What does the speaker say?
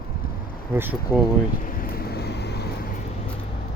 Вишуковують.